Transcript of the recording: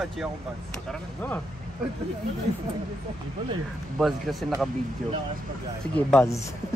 Buzz kasi naka-video. Sige, Buzz.